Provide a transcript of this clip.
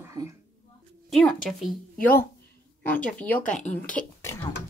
Do you know what, Jeffy? You're getting kicked now.